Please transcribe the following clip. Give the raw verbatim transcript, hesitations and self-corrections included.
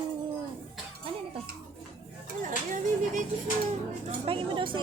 Ano nito? Wala, binibigay ko siya. Pangin mo daw si